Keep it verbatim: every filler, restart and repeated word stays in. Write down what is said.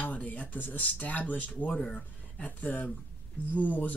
At the established order, at the rules.